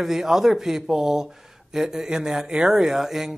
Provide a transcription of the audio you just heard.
Of the other people in that area,